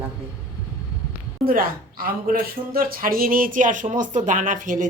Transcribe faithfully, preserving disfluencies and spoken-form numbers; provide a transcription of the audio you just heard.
লাগবে। বন্ধুরা, আমগুলো সুন্দর ছাড়িয়ে নিয়েছি আর সমস্ত দানা ফেলে।